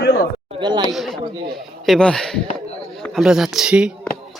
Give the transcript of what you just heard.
এবার আমরা যাচ্ছি।